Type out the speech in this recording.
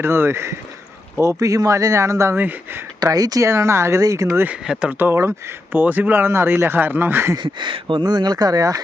വരുന്നത് OP Himalayan ഞാനെന്താന്ന് try ചെയ്യാനാണ് ആഗ്രഹിക്കുന്നത്. എത്രത്തോളം പോസിബിൾ ആണെന്ന് അറിയില്ല. കാരണം ഒന്ന് നിങ്ങൾക്കറിയാം.